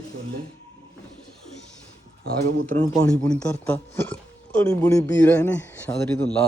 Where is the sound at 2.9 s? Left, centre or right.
Centre.